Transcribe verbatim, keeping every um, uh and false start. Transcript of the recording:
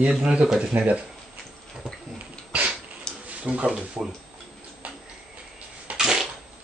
E Dumnezeu care ne viață. Tu un cap de pulă.